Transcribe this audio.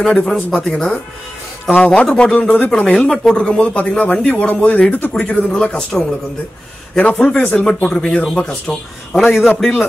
என்ன டிஃபரன்ஸ் பார்த்தீங்கன்னா, வாட்டர் பாட்டில்ன்றது இப்போ நம்ம ஹெல்மெட் போட்டிருக்கும் போது பார்த்தீங்கன்னா வண்டி ஓடும் போது இதை எடுத்து குடிக்கிறதுன்றதுலாம் கஷ்டம் உங்களுக்கு வந்து. ஏன்னா full face helmet போட்டிருப்பீங்க, இது ரொம்ப கஷ்டம். ஆனால் இது அப்படி இல்லை.